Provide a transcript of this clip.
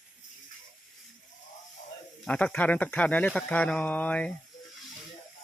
ทักทายหน่อยทักทายหน่อยเรียกทักทายหน่อย